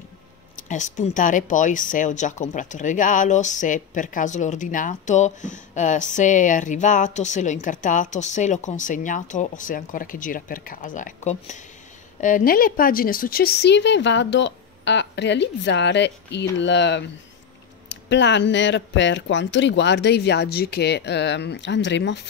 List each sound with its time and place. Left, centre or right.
0.6 s speech: left